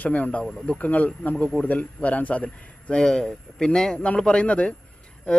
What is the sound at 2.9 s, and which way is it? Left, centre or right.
A man's voice, centre.